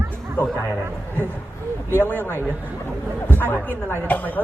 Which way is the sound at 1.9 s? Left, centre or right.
Left.